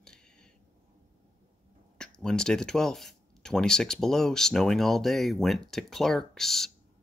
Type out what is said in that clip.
Wednesday the 12th, 26 below, snowing all day, went to Clark's.